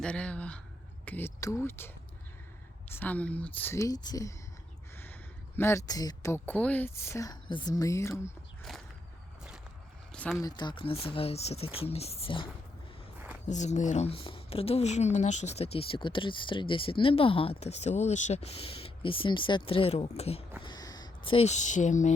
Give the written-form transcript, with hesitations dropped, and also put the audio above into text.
Дерева квітуть в самому цвіті. Мертві покояться з миром. Саме так називаються такі місця. З миром. Продовжуємо нашу статистику. 33,10. Небагато, всього лише 83 роки. Це ще менше.